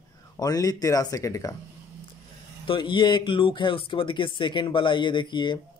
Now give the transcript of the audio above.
Only 13 second का। तो ये एक लुक है। उसके बाद देखिए सेकेंड वाला, ये देखिए।